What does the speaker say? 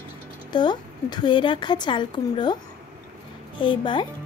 তো ধুয়ে রাখা চাল কুমড়ো এইবার